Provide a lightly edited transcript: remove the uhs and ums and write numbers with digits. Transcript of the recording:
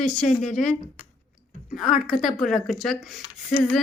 Şeyleri arkada bırakacak. Sizi.